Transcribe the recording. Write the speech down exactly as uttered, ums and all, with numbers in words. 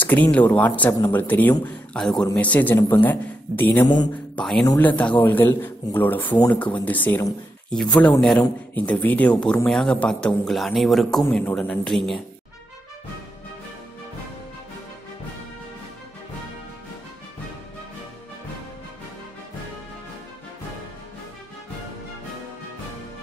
ஸ்க்ரீனில் ஒரு WhatsApp number தெரியும், அதுக்கு ஒரு மெசேஜ் அனுப்புங்க. தினமும் பயனுள்ள தகவல்கள் உங்களோட ஃபோனுக்கு வந்து சேரும். இவ்வளவு நேரம் இந்த வீடியோவை பொறுமையாக பார்த்த உங்கள் அனைவருக்கும் என்னோட நன்றிங்க.